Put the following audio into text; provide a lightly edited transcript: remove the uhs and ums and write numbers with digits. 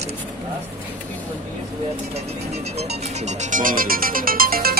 Last 15-20 years we are struggling with.